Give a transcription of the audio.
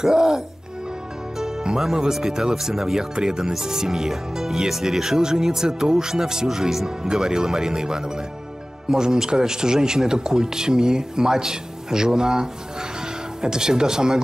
Как? Мама воспитала в сыновьях преданность семье. Если решил жениться, то уж на всю жизнь, говорила Марина Ивановна. Можем сказать, что женщина – это культ семьи, мать, жена. Это всегда самое